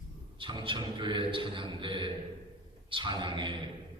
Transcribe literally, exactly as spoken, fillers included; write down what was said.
창천교회 찬양대 찬양의.